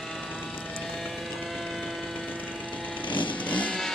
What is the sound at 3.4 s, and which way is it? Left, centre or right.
Music, left.